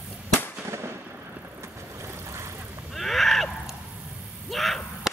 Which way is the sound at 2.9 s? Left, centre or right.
Centre.